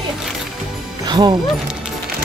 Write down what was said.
Oh.